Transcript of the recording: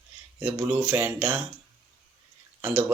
இது blue Fanta. அந்த.